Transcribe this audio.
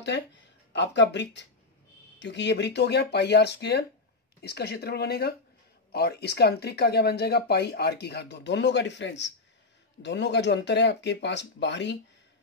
होता है आपका वृत्त, क्योंकि ये वृत्त हो गया पाई are square, इसका क्षेत्रफल बनेगा, और इसका आंतरिक का क्या बन जाएगा पाई आर की घात 2। दोनों का डिफरेंस, दोनों का जो अंतर है आपके पास बाहरी।